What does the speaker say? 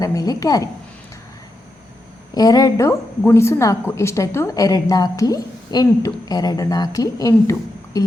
ಮೇಲೆ ಕ್ಯಾರಿ. 2 ಗುಣಿಸು 4 ಎಷ್ಟಾಯಿತು? 2 ನಾಲ್ಕಲಿ 8, 2 ನಾಲ್ಕಲಿ 8. ಇಲ್ಲಿ.